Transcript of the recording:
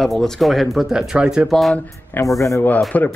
Let's go ahead and put that tri-tip on, and we're going to put a